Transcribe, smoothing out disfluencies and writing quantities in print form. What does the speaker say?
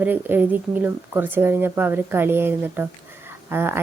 എഴുതിയെങ്കിലും കുറച്ച് കഴിഞ്ഞപ്പോൾ അവർ കളിയായിരുന്നു കേട്ടോ.